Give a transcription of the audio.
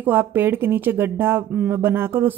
को आप पेड़ के नीचे गड्ढा बनाकर उस।